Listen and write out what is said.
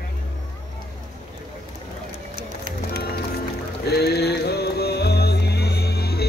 E Hawaii.